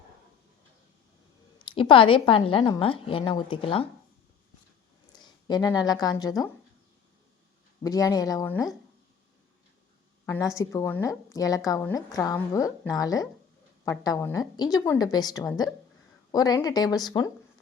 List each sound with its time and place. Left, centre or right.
1.5 s a woman's voice: left
5.1 s speech: centre
7.9 s a woman's voice: centre
10.2 s a woman's voice: centre